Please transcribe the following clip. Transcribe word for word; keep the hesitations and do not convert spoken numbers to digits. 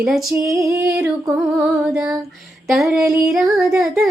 చేరుకోదా తరలిరాద.